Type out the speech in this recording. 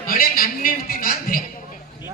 ಅವಳೇ ನನ್ನ ಹೆಂಡ್ತಿನ ಅಂದೆ.